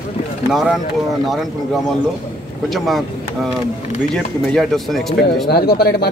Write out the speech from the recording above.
నారాయణపూర్ గ్రామాల్లో కొంచెం మా బీజేపీకి మెజార్టీ వస్తుందని ఎక్స్పెక్ట్ చేస్తున్నాం.